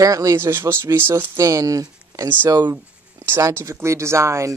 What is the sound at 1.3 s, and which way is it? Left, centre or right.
Speech, right.